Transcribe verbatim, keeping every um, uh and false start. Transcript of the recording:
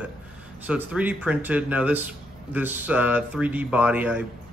So it's three D printed. Now this, this, uh, three D body I